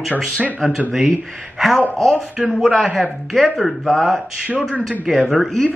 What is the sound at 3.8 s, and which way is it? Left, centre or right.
Speech, centre.